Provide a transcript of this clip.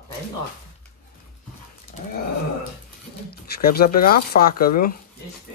É nota. Acho que vai precisar pegar uma faca, viu?